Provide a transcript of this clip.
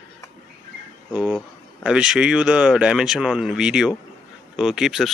So I will show you the dimension on video. So keep subscribing.